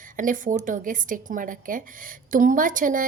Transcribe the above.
ಅಂದರೆ ಫೋಟೋಗೆ ಸ್ಟಿಕ್ ಮಾಡೋಕ್ಕೆ ತುಂಬ ಚೆನ್ನಾಗಿ.